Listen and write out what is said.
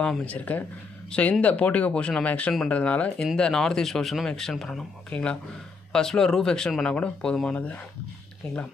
அமைஞ்சிருக்கு. ஸோ இந்த portico portion நம்ம எக்ஸ்டெண்ட் பண்ணுறதுனால இந்த நார்த் ஈஸ்ட் போர்ஷனும் எக்ஸ்டெண்ட் பண்ணணும். ஓகேங்களா? First floor roof extend பண்ணால் கூட போதுமானது. ஓகேங்களா?